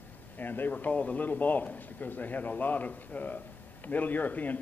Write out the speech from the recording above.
And they were called the Little Balkans because they had a lot of Middle European.